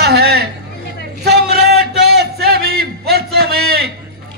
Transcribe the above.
है। सम्राटों से भी वर्षों में।